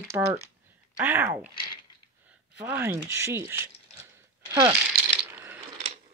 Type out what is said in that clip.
Bart. Ow! Fine, sheesh. Huh.